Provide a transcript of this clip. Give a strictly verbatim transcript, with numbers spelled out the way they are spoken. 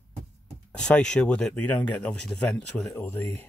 fascia with it, but you don't get obviously the vents with it or the